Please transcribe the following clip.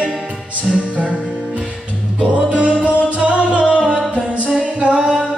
색깔 두고두고 담아왔던 생각.